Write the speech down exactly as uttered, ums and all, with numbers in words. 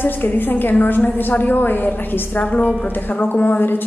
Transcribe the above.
Que dicen que no es necesario eh, registrarlo o protegerlo como derecho.